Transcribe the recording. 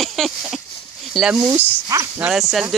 La mousse dans la salle de